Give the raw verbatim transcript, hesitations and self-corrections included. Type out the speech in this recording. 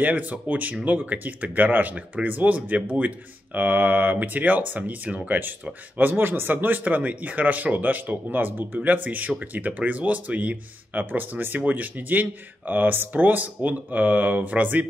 Появится очень много каких-то гаражных производств, где будет э, материал сомнительного качества. Возможно, с одной стороны и хорошо, да, что у нас будут появляться еще какие-то производства, и э, просто на сегодняшний день э, спрос, он э, в разы